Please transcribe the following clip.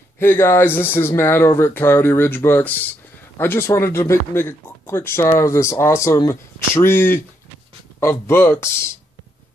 Hey guys, this is Matt over at Coyote Ridge Books. I just wanted to make a quick shot of this awesome tree of books.